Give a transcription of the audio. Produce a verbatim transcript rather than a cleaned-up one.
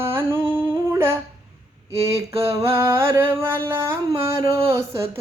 કાનુડા, એક વાર વાલા મારો. સત.